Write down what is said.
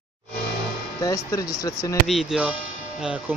Test registrazione video con.